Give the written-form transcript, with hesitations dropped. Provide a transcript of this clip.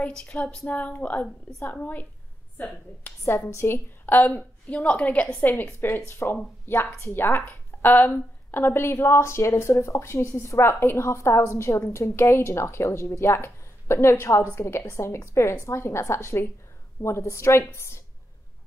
80 clubs now, is that right? 70. 70. You're not going to get the same experience from YAC to YAC. And I believe last year there were sort of opportunities for about 8,500 children to engage in archaeology with YAC, but no child is going to get the same experience. And I think that's actually one of the strengths.